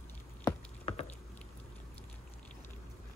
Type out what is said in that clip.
(no speech)